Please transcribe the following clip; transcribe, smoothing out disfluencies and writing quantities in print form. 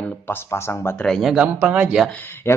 Lepas pasang baterainya gampang aja ya.